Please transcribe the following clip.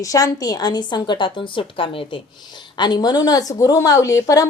शांती आणि संकटातून सुटका मिळते. आणि म्हणूनच गुरुमाऊली परम.